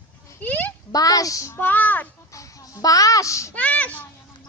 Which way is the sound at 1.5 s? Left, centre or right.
Left.